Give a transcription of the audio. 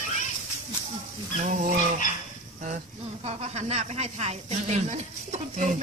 โอ้โห เออ พอเขาหันหน้าไปให้ถ่ายเต็มๆแล้วเนี่ย